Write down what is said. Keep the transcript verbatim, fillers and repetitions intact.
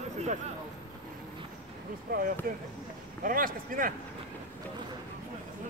Вы справа, я в центре. Ромашка, спина.